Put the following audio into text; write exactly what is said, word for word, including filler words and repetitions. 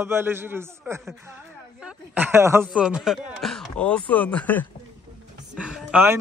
Haberleşiriz. Olsun. Olsun. Aynen.